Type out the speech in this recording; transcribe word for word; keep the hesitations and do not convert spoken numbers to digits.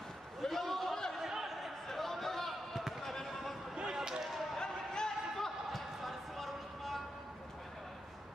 Sarısı var, unutma.